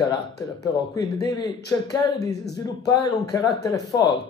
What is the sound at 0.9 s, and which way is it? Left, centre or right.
Speech, centre.